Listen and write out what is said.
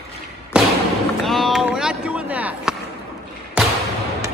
No, we're not doing that.